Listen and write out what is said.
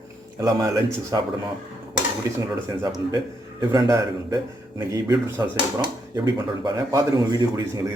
எல்லாமே லஞ்சுக்கு சாப்பிடணும், குட்டீஸுங்களோட சேர்ந்து சாப்பிட்டுட்டு டிஃப்ரெண்ட்டாக இருக்குன்ட்டு இன்றைக்கி பீட்ரூட் சாதம் செய்ய போகிறோம். எப்படி பண்ணுறோன்னு பாருங்க. பார்த்துட்டு உங்கள் வீடியோ குட்டீஸுங்களுக்கு.